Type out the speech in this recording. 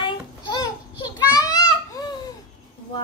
He got it.